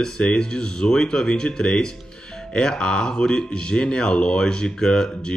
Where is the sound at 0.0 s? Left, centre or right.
Left.